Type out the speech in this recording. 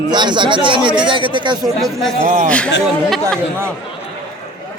काय सांगा, त्या नेते जाय का ते काय सोडलंच नाही. काय ना.